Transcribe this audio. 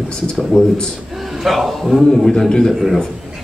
Because it's got words. Oh, we don't do that very often.